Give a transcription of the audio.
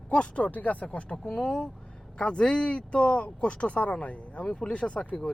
কষ্ট, ঠিক আছে, কষ্ট কোনো কাজেই তো কষ্ট ছাড়া নাই। আমি পুলিশে চাকরি করি।